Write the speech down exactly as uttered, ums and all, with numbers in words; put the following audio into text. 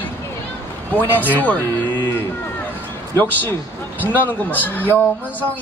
Boy Next Door. 역시 빛나는구만. 지여문성.